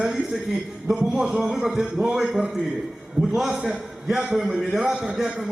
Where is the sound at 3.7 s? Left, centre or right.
Centre.